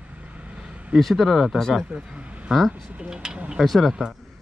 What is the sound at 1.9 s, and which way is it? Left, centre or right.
Speech, right.